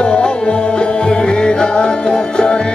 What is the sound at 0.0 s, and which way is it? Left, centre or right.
Music, left.